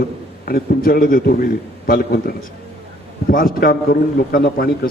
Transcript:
आणि तुमच्याकडे देतो मी पालकमंत्र्यांना. फास्ट काम करून लोकांना पाणी कसं.